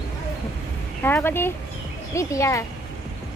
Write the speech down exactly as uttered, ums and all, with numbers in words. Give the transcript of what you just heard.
睇下嗰啲呢啲啊。